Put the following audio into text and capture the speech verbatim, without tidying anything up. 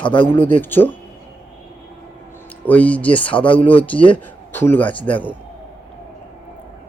সাদাগুলো দেখছো, ওই যে সাদাগুলো হচ্ছে যে ফুল গাছ, দেখো।